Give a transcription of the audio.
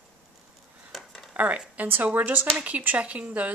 Alright, and so we're just going to keep checking those.